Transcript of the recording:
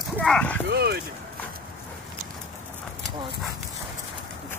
Good.